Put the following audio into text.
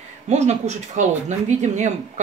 Можно кушать в холодном виде. Мне